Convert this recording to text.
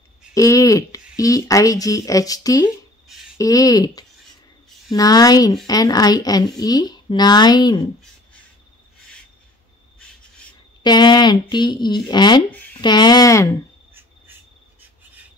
8, EIGHT, 8. 9, NINE, 9. 10, TEN, 10.